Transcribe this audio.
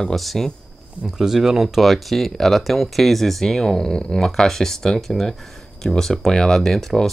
Assim. Inclusive eu não tô aqui, ela tem um casezinho, uma caixa estanque, né, que você põe ela dentro.